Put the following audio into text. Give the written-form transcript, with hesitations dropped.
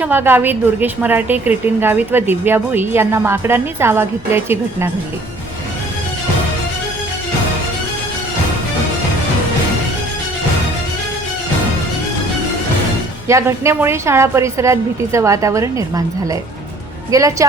गावित, दुर्गेश मराठे, creatine Gavit व दिव्या भोई यांना माकडांनी चावा घेतल्याची घटना घडली. या घटनेमुळे शाळा परिसरात भीतीचं वातावरण निर्माण झालंय. गेल्या 4